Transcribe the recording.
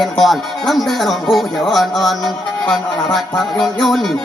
นก่อนลำเดือน้องผู้เขียวอ่อนอ่อนอ่อนอลพัดพักยนยน.